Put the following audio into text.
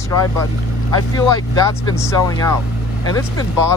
Subscribe button. I feel like that's been selling out, and it's been bought.